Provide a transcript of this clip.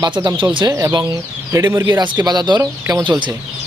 বাচ্চা দাম চলছে এবং রেডি মুরগির আজকে বাজার দর কেমন চলছে।